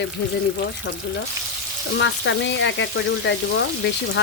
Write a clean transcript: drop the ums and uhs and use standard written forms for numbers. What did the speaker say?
ভেজে নিব সবগুলো। তো মাছটা আমি এক এক করে উল্টাই দিব, বেশি।